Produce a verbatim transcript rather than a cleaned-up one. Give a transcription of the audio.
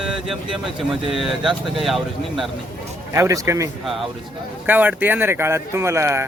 जेमतेमच आहे, म्हणजे जास्त काही ॲव्हरेज निघणार नाही. ॲव्हरेज कमी. हा, ॲव्हरेज. काय वाटतं, येणाऱ्या काळात तुम्हाला?